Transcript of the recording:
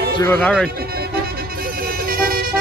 Jill and Harry.